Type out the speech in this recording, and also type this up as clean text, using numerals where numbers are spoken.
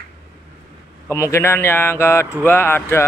Kemungkinan yang kedua ada.